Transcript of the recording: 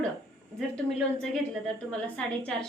जर तुम्ही लोणचं घेतलं तर तुम्हाला 450.